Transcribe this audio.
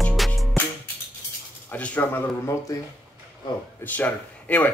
Situation. I just dropped my little remote thing. Oh, it's shattered. Anyway.